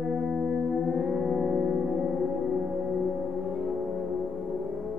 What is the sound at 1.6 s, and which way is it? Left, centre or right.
Music, centre.